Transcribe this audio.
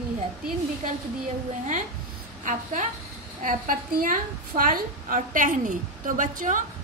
है। तीन विकल्प दिए हुए हैं आपका, पत्तियां, फल और टहनी। तो बच्चों,